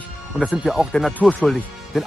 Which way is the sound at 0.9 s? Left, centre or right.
Centre.